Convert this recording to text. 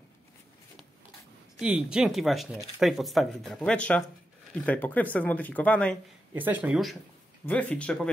I dzięki właśnie tej podstawie filtra powietrza i tej pokrywce zmodyfikowanej jesteśmy już w filtrze powietrza.